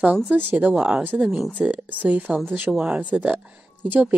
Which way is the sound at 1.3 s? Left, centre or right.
Centre.